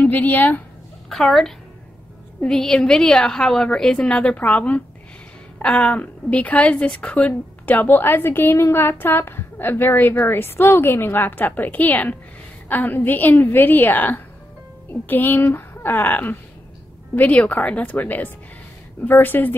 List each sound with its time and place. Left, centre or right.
0.0 s a woman's voice: left
1.0 s a woman's voice: centre; by 19.5 s left